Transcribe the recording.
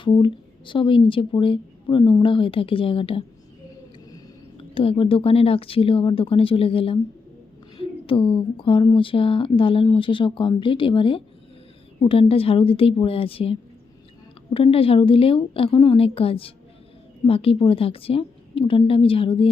ফুল সব এই নিচে পড়ে পুরো নোংরা হয়ে থাকে জায়গাটা। তো একবার দোকানে ডাকছিল, আবার দোকানে চলে গেলাম। তো ঘর মোছা, দালান মোছা সব কমপ্লিট। এবারে উঠানটা ঝাড়ু দিতেই পড়ে আছে। উঠানটা ঝাড়ু দিলেও এখনও অনেক কাজ বাকি পড়ে থাকছে। উঠানটা আমি ঝাড়ু দিয়ে।